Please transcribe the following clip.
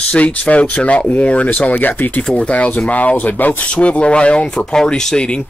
Seats, folks, are not worn. It's only got 54,000 miles. They both swivel around for party seating.